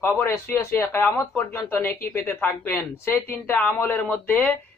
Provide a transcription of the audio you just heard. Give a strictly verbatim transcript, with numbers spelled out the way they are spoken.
কবরে শুয়ে শুয়ে কিয়ামত পর্যন্ত নেকি পেতে থাকবেন। সেই তিনটা আমলের মধ্যে